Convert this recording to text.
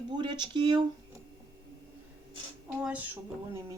Бурячків. Ось, щоб вони мені.